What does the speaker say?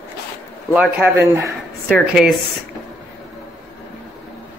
Log cabin staircase.